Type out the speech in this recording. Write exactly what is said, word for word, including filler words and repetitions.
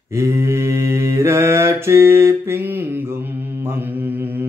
இரட்சிப்பிங்கும்.